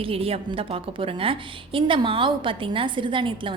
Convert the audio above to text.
இடியாப்பம் தான் பார்க்க போகிறோங்க. இந்த மாவு பார்த்திங்கன்னா சிறுதானியத்தில்.